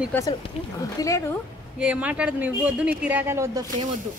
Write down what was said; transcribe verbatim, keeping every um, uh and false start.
నీకు అసలు బుద్ధి లేదు, ఏం మాట్లాడదు నువ్వు వద్దు, నీ కిరాగాలు వద్దు, అసలు ఏం వద్దు.